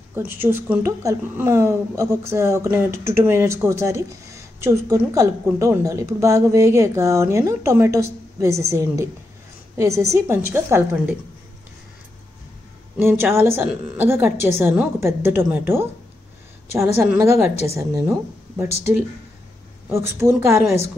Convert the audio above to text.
కొంచెం చూసుకుంటూ ఒక్కొక్కసారి ఒక 2 మినిట్స్కి ఒకసారి చూసుకొని కలుపుకుంటూ ఉండాలి. ఇప్పుడు బాగా వేగాక ఆనియన్, టొమాటోస్ వేసేసేయండి. వేసేసి మంచిగా కలపండి. నేను చాలా సన్నగా కట్ చేశాను, ఒక పెద్ద టొమాటో చాలా సన్నగా కట్ చేశాను నేను. బట్ స్టిల్ ఒక స్పూన్ కారం వేసుకో.